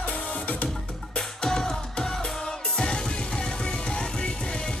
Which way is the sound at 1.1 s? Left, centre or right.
Centre.